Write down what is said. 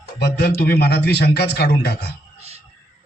बद्दल तुम्ही मनातली शंकाच काढून टाका.